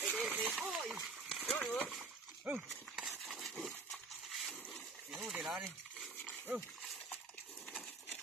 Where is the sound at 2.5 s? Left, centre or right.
Centre.